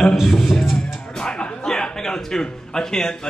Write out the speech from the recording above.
Yeah, I got a tune. I can't.